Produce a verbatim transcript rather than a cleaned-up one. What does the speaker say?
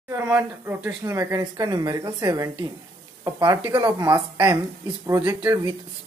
Rotational mechanics का numerical seventeen. A particle of mass m is projected with.